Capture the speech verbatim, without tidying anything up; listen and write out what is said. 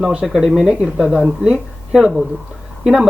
ಉಷ್ಣಾಂಶ ಕಡಿಮೆನೇ ಇರ್ತದ ಅಂತಲೇ ಹೇಳ್ಬೋದು. ಇನ್ನು.